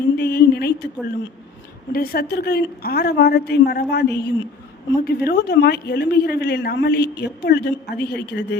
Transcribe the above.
நிந்தையை நினைத்து கொள்ளும். உம்முடைய சத்துருக்களின் ஆரவாரத்தை மறவாதேயும். உமக்கு விரோதமாய் எழும்புகிறவர்களின் அமளி எப்பொழுதும் அதிகரிக்கிறது.